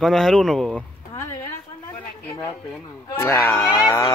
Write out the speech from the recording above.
¿Cuándo va a ser uno, bo? Ah, de veras, ¿cuándo? Me da pena. Ah.